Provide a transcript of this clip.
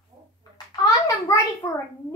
I am ready for a